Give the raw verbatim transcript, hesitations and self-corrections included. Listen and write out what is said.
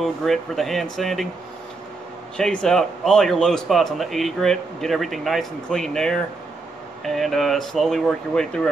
Grit for the hand sanding. Chase out all your low spots on the eighty grit, get everything nice and clean there, and uh, slowly work your way through.